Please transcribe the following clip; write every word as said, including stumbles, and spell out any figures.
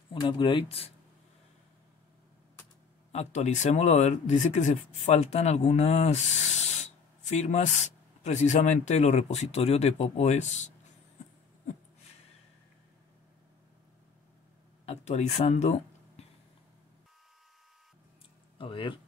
Un upgrade. Actualicémoslo, a ver, dice que se faltan algunas firmas precisamente de los repositorios de Pop O S. Actualizando. A ver.